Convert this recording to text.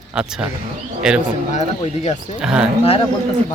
আচ্ছা, এরকম। ভাইরা ওইদিকে আছে। হ্যাঁ। ভাইরা বলতেছে।